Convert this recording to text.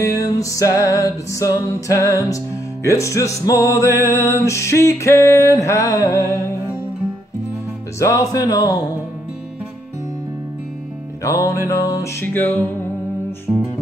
Inside, but sometimes it's just more than she can hide. As off and on and on and on she goes.